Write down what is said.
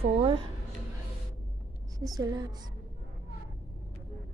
Four. This is the last.